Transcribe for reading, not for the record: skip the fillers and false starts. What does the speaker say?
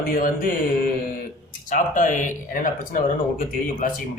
இதை வந்து சாப்பிட்டா என்னென்ன பிரச்சனை வரும்னு உங்களுக்கு தெரியும். பிளாஸ்டிக்.